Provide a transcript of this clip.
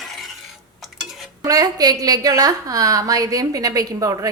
നമ്മൾ കേക്കിലേക്കുള്ള മൈദയും പിന്നെ ബേക്കിംഗ് പൗഡർ.